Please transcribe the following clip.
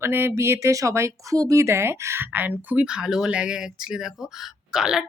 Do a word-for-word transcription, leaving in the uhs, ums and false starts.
মানে বিয়েতে সবাই খুবই দেয় অ্যান্ড খুবই ভালোও লাগে অ্যাকচুয়ালি। দেখো কালার।